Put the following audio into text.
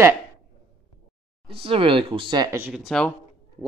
Set. This is a really cool set, as you can tell.